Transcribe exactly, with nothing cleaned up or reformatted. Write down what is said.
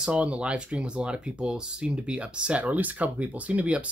Saw in the live stream was a lot of people seem to be upset, or at least a couple people seem to be upset.